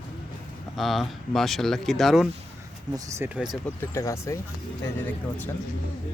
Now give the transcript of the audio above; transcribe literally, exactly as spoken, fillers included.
মাশাআল্লাহ, কি দারুণ মুচি সেট হয়েছে প্রত্যেকটা গাছেই, এই যে দেখতে পাচ্ছেন।